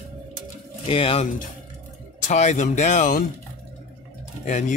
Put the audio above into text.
and tie them down and